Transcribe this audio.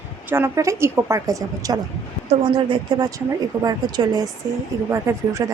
জনপ্রিয় একটা ইকো পার্কে যাবো, চলো। তো বন্ধুরা দেখতে পাচ্ছ আমরা ইকো পার্কে চলে এসেছি। ইকো পার্কের ভিউটা।